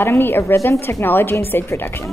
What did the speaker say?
Academy of Rhythm, Technology and Stage Production.